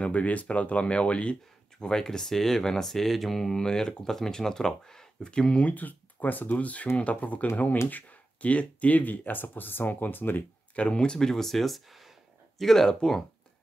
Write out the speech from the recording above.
O bebê esperado pela Mel ali, tipo, vai crescer, vai nascer de uma maneira completamente natural. Eu fiquei muito com essa dúvida se o filme não tá provocando realmente que teve essa possessão acontecendo ali. Quero muito saber de vocês. E galera, pô,